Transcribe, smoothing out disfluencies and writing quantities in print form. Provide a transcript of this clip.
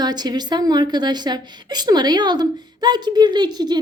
Daha çevirsem mi arkadaşlar? 3 numarayı aldım. Belki 1 ile 2 gelir.